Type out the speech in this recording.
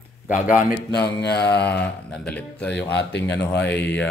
Gagamit ng nandalit yung ating ano ay.